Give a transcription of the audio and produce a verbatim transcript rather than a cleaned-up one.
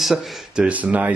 There's a nice